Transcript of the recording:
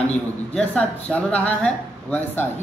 होगी। जैसा चल रहा है वैसा ही।